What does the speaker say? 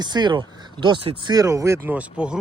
Сиро, досить сиро, видно ось по.